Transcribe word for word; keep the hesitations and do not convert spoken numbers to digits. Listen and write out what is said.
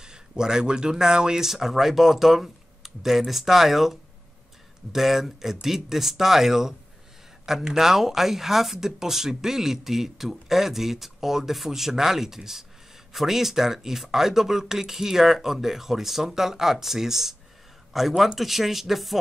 What I will do now is a right button, then style, then edit the style, and now I have the possibility to edit all the functionalities. For instance, if I double click here on the horizontal axis, I want to change the font.